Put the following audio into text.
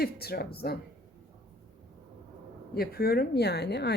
Çift trabzan yapıyorum. Yani